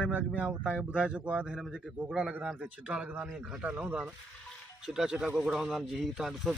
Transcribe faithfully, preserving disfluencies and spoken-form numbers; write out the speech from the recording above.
में अॻु में आउं तव्हांखे ॿुधाए चुको आहियां त हिन में जेके गोगड़ा लॻंदा आहिनि, ते छिटा लॻंदा आहिनि, इहे घाटा न हूंदा आहिनि, छिटा छिटा गोगड़ा हूंदा आहिनि। जी ही तव्हां ॾिसो।